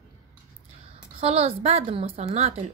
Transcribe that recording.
خلاص بعد ما صنعت.